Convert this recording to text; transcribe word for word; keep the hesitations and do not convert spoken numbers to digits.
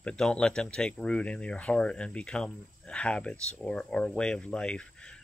But don't let them take root in your heart and become habits or, or a way of life.